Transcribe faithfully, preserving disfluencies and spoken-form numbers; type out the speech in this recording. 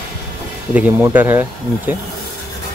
ये देखिए मोटर है नीचे।